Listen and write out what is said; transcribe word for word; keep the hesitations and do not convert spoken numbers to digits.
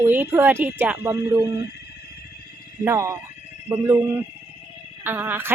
ปุ๋ยเพื่อที่จะบำรุง หน่อบำรุง อ่า